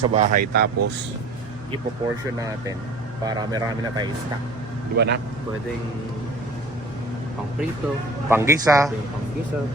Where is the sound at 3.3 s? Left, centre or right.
Centre.